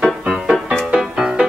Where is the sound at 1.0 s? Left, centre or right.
Centre.